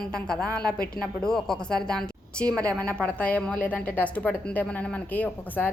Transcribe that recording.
ఉంటాం కదా, అలా పెట్టినప్పుడు ఒక్కొక్కసారి దాంట్లో చీమలు ఏమైనా పడతాయేమో, లేదంటే డస్ట్ పడుతుందేమోనని మనకి ఒక్కొక్కసారి.